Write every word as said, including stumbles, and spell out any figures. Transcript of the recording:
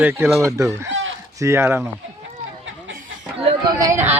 બે કિલો બધું શિયાળાનું. લોકો કઈ.